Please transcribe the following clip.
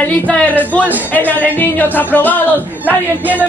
La lista de Red Bull es la de niños aprobados. Nadie entiende.